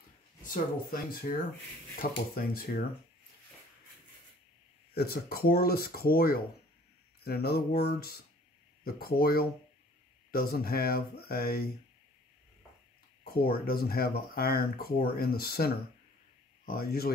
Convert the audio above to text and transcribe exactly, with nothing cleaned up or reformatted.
Several things here, a couple of things here. It's a coreless coil. And in other words, the coil doesn't have a core. It doesn't have an iron core in the center. Uh, usually